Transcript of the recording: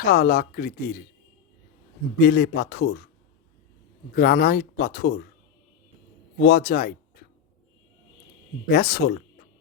বিশাল আকৃতির বেলে পাথর, গ্রানাইট পাথর, কোয়াজাইট, ব্যাসল্ট।